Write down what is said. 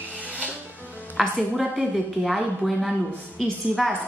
Asegúrate de que hay buena luz y si vas